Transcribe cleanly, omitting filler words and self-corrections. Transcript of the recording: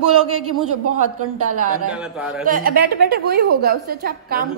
बोलोगे कि मुझे बहुत कंटाला आ रहा है, तो बैठे बैठे वही होगा, उससे अच्छा आप काम।